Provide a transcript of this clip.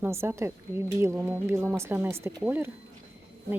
Взяти в білому, біломаслянистий колір.